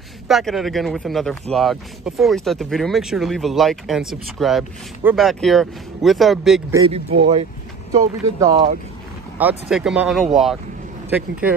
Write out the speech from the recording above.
Back at it again with another vlog. Before we start the video, make sure to leave a like and subscribe. We're back here with our big baby boy, Toby the dog, out to take him out on a walk, taking care.